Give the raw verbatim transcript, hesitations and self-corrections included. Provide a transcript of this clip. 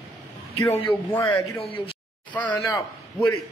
Get on your grind. Get on your find out what it.